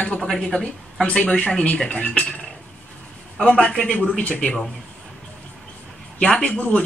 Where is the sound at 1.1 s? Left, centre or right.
Left.